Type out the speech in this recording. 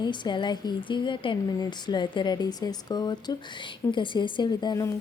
చాలా ఈజీగా 10 మినిట్స్లో అయితే రెడీ చేసుకోవచ్చు. ఇంకా చేసే విధానం.